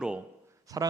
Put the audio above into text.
사랑.